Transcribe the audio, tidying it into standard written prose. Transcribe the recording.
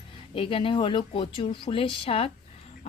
এখানে হলো কচুর ফুলের শাক।